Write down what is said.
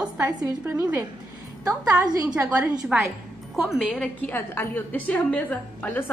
Postar esse vídeo pra mim ver. Então tá, gente, agora a gente vai comer aqui. Ali eu deixei a mesa, olha só.